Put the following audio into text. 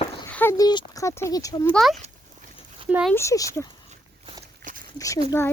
Hadi üst kata geçelim. Var. Mermi şişti. Şurada.